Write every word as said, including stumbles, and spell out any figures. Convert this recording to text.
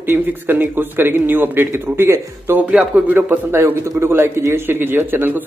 Team fix करने की कोशिश करेगी न्यू अपडेट के थ्रू, ठीक है। तो होपफुली आपको वीडियो पसंद आई होगी, तो वीडियो को लाइक कीजिएगा, शेयर कीजिएगा, चैनल को।